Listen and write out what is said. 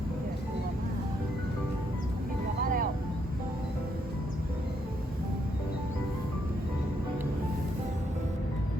เดือดตัวมาก บินกลับมาแล้ว